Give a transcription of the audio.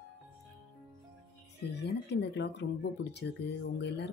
எனக்கு இந்த கிளாக் ரொம்ப பிடிச்சிருக்கு. உங்கள் எல்லாருக்கும்.